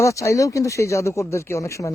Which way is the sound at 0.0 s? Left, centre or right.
Left.